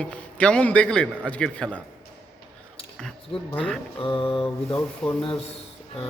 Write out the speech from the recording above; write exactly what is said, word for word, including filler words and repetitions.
কেমন দেখলেন আজকের খেলা? গুড, ভালো। Without foreigners.